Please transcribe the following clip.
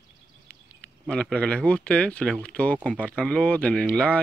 Bueno, espero que les guste. Si les gustó, compártanlo, denle like.